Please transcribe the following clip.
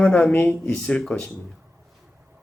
평안함이 있을 것이며.